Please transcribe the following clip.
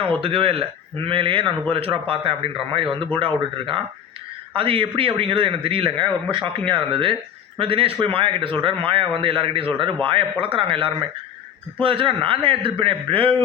ஒத்துக்கவே இல்லை. உண்மையிலேயே நான் 30 லட்ச ரூபா பார்த்தேன் அப்படின்ற மாதிரி வந்து புருடா விட்டுட்டு இருக்கான். அது எப்படி அப்படிங்கிறது எனக்கு தெரியலங்க. ரொம்ப ஷாக்கிங்காக இருந்தது. தினேஷ் போய் மாயா கிட்ட சொல்கிறார். மாயா வந்து எல்லாருக்கிட்டையும் சொல்கிறாரு. வாயை பொளக்குறாங்க எல்லாருமே. 30 லட்ச ரூபா நானே எடுத்துருப்பேனே ப்ரோ.